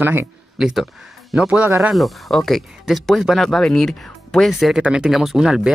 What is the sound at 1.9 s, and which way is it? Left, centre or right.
Speech, centre.